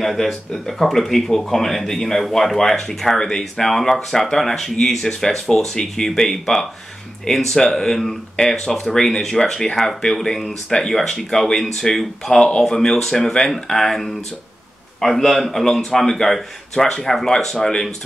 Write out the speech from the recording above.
There's a couple of people commented that, you know, why do I actually carry these now? And like I said, I don't actually use this vest for CQB, but in certain airsoft arenas, you actually have buildings that you actually go into part of a milsim event, and I've learned a long time ago to actually have light cyalumes, to